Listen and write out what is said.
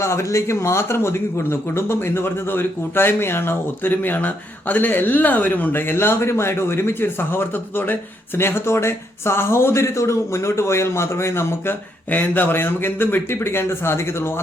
അവരിലേക്ക് മാത്രം ഒതുങ്ങിക്കൂടുന്നു. കുടുംബം എന്ന് പറയുന്നത് ഒരു കൂട്ടായ്മയാണ്, ഒത്തൊരുമയാണ്. അതിൽ എല്ലാവരുമുണ്ട്. എല്ലാവരുമായിട്ട് ഒരുമിച്ച് ഒരു സഹവർത്തിത്വത്തോടെ, സ്നേഹത്തോടെ, സാഹോദര്യത്തോട് മുന്നോട്ട് പോയാൽ മാത്രമേ നമുക്ക് എന്താ പറയുക, നമുക്ക് എന്തും വെട്ടിപ്പിടിക്കാനായിട്ട് സാധിക്കത്തുള്ളൂ.